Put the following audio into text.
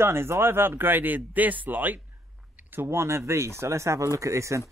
Done is I've upgraded this light to one of these. So let's have a look at this and